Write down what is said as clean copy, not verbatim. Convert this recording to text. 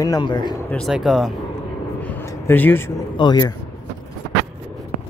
Number. There's like a, there's usually, oh, here.